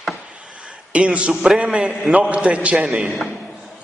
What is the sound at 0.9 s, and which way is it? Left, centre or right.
A man's voice, right.